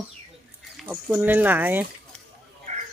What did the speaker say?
ขอบคุณหลายๆ